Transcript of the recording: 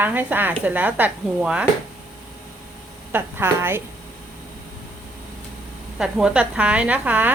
ล้างให้สะอาดเสร็จแล้วตัดหัว ตัดท้าย ตัดหัวตัดท้ายนะคะ